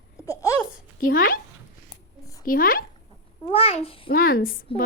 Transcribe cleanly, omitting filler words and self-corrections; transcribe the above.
S. কি হয়? কি হয়? One. Once.